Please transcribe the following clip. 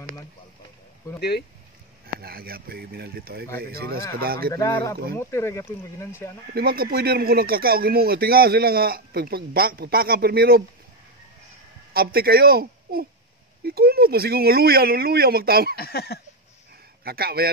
Man. Di oy. Naaga pa yung minal dito ay kay sila sa kadagit Kadara promoter ra gyapon maginansya na. Di man ka pwede mo kung nagkakaog mo tinga sila nga pagpakang permiro abti kayo. Oh, ikumot mo siguro nga luya no luya magtama. Kaka ba yan?